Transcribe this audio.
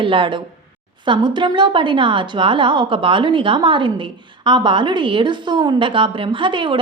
వెళ్ళాడు. సముద్రంలో పడిన ఆ జ్వాల ఒక బాలునిగా మారింది. ఆ బాలుడు ఏడుస్తూ ఉండగా బ్రహ్మదేవుడు.